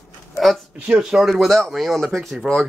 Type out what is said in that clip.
She started without me on the Pixie Frog.